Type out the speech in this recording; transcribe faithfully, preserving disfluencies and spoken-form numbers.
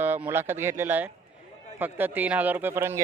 मुलाखत घेतलेला आहे. फक्त तीन हजार रुपयेपर्यंत.